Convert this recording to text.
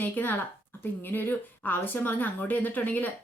സ്നേഹിക്കുന്ന ആളാ. അപ്പൊ ഇങ്ങനെ ഒരു ആവശ്യം പറഞ്ഞ് അങ്ങോട്ട് ചെന്നിട്ടുണ്ടെങ്കിൽ.